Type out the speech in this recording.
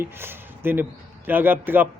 దీన్ని జాగ్రత్తగా.